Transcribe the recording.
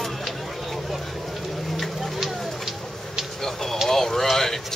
Oh, all right.